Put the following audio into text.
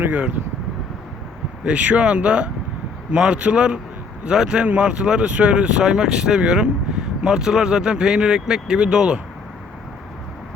Gördüm. Ve şu anda martılar, zaten martıları saymak istemiyorum. Martılar zaten peynir ekmek gibi dolu.